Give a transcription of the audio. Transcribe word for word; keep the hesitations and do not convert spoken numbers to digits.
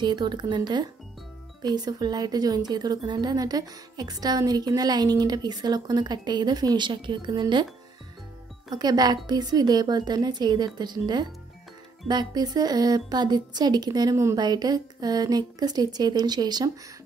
ചെയ്ത് കൊടുക്കുന്നുണ്ട്. പീസ് ഫുള്ളായിട്ട് ജോയിൻ ചെയ്ത് കൊടുക്കുന്നുണ്ട്. എന്നിട്ട് എക്സ്ട്രാ വന്നിരിക്കുന്ന ലൈനിങ്ങിന്റെ പീസുകളൊക്കെ ഒന്ന് കട്ട് ചെയ്ത് ഫിനിഷാക്കി വെക്കുന്നുണ്ട്. ഓക്കെ, ബാക്ക് പീസും ഇതേപോലെ തന്നെ ചെയ്തെടുത്തിട്ടുണ്ട്. ബാക്ക് പീസ് പതിച്ചടിക്കുന്നതിന് മുമ്പായിട്ട് നെക്ക് സ്റ്റിച്ച് ചെയ്തതിന് ശേഷം.